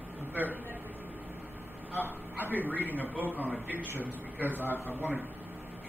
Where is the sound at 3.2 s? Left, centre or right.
Right.